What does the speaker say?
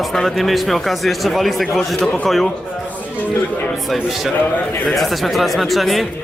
Nawet nie mieliśmy okazji jeszcze walizek włożyć do pokoju. Zajebiście. Więc jesteśmy trochę zmęczeni.